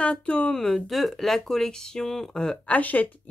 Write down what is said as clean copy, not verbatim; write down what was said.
Un tome de la collection Hachette.